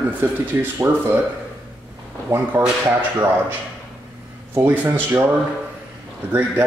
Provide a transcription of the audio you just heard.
52 square foot, one car attached garage, fully fenced yard, a great deck.